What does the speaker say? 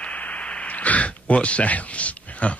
What sales?